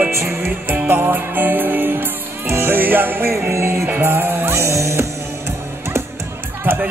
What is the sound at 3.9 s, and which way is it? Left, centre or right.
Speech, right.